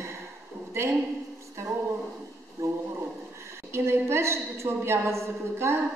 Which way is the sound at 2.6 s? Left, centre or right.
Right.